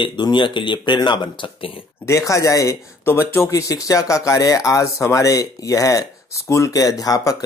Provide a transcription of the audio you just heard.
दुनिया के लिए प्रेरणा बन सकते हैं। देखा जाए तो बच्चों की शिक्षा का कार्य आज हमारे यह स्कूल के अध्यापक।